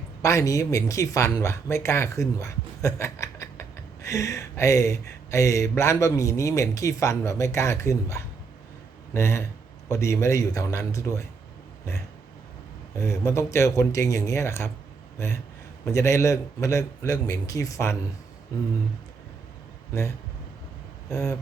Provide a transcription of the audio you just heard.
ป้ายนี้เหม็นขี้ฟันว่ะ ไม่กล้าขึ้นว่ะ ไอ้ร้านบะหมี่นี้เหม็นขี้ฟันว่ะไม่กล้าขึ้นว่ะ นะฮะพอดีไม่ได้อยู่แถวนั้นซะด้วย นะ เออมันต้องเจอคนจริงอย่างเงี้ยแหละครับนะมันจะได้เลิกมาเลิกเหม็นขี้ฟัน นะ เออ